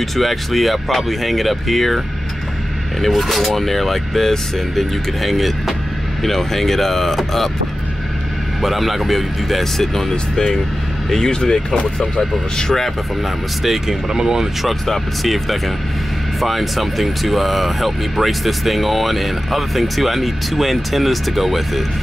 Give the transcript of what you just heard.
To actually, I probably hang it up here, and it will go on there like this, and then you could hang it, you know, hang it up. But I'm not gonna be able to do that sitting on this thing. And usually they come with some type of a strap, if I'm not mistaken. But I'm gonna go on the truck stop and see if I can find something to help me brace this thing on. And other thing too, I need two antennas to go with it.